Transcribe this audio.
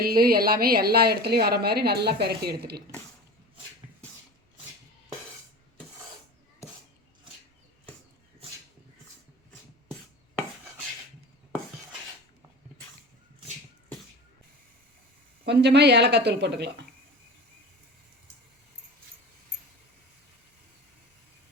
எள்ளு எல்லாமே எல்லா இடத்துலையும் வர மாதிரி நல்லா பெரட்டி எடுத்துக்கலாம். கொஞ்சமாக ஏலக்காய் தூள் போட்டுக்கலாம்.